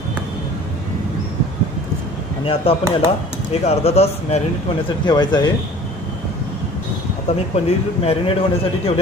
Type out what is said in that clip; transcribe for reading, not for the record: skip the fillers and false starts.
आणि आता आपण याला एक अर्धा तास मॅरिनेट होण्यासाठी ठेवायचं आहे. आता मी पनीर मॅरिनेट होण्यासाठी ठेवले.